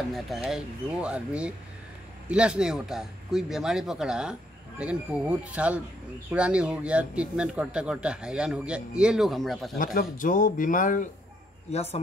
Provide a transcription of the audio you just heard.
आदमी आता है जो आदमी इलाज नहीं होता, कोई बीमारी पकड़ा लेकिन बहुत साल पुरानी हो गया, ट्रीटमेंट करते करते हैरान हो गया, ये लोग हमारा पास आता है। मतलब जो बीमार या।